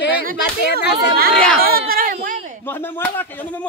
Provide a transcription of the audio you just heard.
Todo, pero se mueve. No se me mueva, que yo no me muevo.